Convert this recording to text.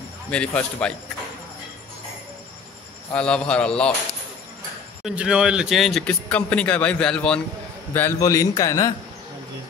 मेरी first bike. I love her a lot. Engine oil change किस company का है भाई? वैल्वोलिन का है ना?